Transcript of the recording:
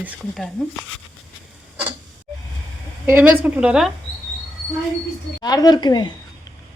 తీసుకుంటాను. ఏం వేసుకుంటున్నారా? ఆడ దొరికినాయి.